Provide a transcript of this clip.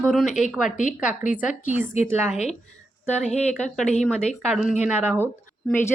भरून एक वाटी काकडीचा किस घेतला आहे. तर हे एका कढईमध्ये काढून घेणार आहोत.